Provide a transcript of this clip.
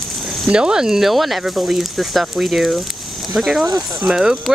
No one ever believes the stuff we do. Look at all the smoke.